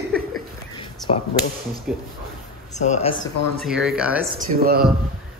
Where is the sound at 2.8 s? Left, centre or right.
Left.